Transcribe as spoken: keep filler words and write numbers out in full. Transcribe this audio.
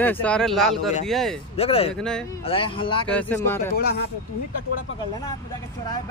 सारे लाल कर दिए। देख रहे देखना है अरे हल्ला कैसे मारे। कटोरा हाथ में, तू ही कटोरा पकड़ लेना हाथ में जाके चुराए।